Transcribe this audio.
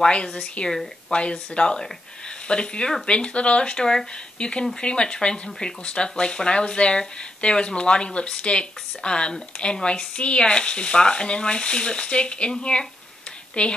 Why is this here? Why is this a dollar? But if you've ever been to the dollar store, you can pretty much find some pretty cool stuff. Like when I was there, there was Milani lipsticks, NYC. I actually bought an NYC lipstick in here. They